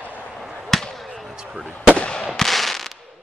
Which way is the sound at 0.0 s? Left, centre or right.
Left.